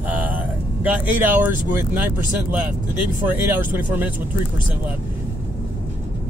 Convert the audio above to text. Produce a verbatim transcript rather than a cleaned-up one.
Uh, got eight hours with nine percent left. The day before, eight hours, twenty-four minutes with three percent left.